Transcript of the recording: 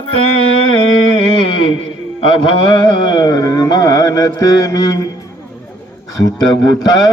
ते आभार मानते मी. सुटबुटा.